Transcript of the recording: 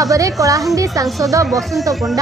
ଭାବରେ କଳାହାଣ୍ଡି ସାଂସଦ ବସନ୍ତ ପଣ୍ଡା।